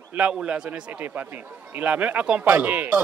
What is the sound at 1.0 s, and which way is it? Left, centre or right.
Speech, right.